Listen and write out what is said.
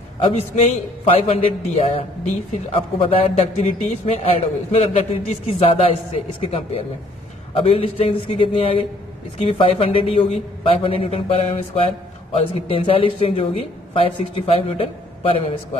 अब इसमें ही 500 डी आया, डी फिर आपको पता है डक्टिलिटी इसमें ऐड हो गई, इसमें डक्टिलिटी इसकी ज़्यादा है इससे, इसके कंपेयर में। अब यील्ड स्ट्रेंथ इसकी कितनी आ गई, इसकी भी 500 ही होगी, 500 न्यूटन पर mm स्क्वायर, और इसकी टेंसाइल स्ट्रेंथ जो होगी 565 न्यूटन पर mm स्क्वायर।